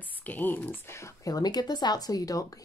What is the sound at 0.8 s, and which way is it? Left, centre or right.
Speech, left.